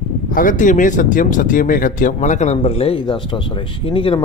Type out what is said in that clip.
அகத்தியமே சத்தியம், சத்தியமே கத்தியம். வணக்க நண்பர்களே, இது அஸ்ட்ரோ சுரேஷ். இன்றைக்கி நம்ம